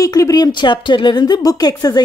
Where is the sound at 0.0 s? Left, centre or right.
Left.